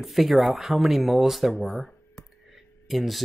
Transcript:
Figure out how many moles there were in